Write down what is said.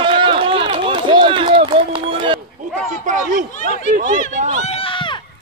Hoje, vamos, Murilo! Puta que pariu!